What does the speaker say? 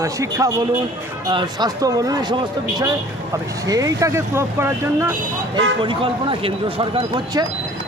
শিক্ষা বলুন, স্বাস্থ্য বলুন, এই সমস্ত বিষয়ে হবে। সেইটাকে ক্রপ করার জন্য এই পরিকল্পনা কেন্দ্র সরকার করছে।